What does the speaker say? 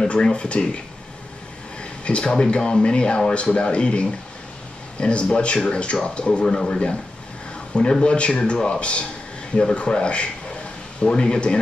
Adrenal fatigue. He's probably gone many hours without eating, and his blood sugar has dropped over and over again. When your blood sugar drops, you have a crash. Where do you get the